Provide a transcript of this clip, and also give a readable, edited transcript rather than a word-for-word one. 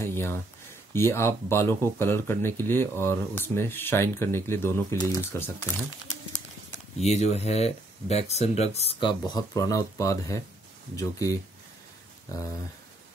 यहाँ ये आप बालों को कलर करने के लिए और उसमें शाइन करने के लिए दोनों के लिए यूज़ कर सकते हैं। ये जो है बैक्सन ड्रग्स का बहुत पुराना उत्पाद है जो कि।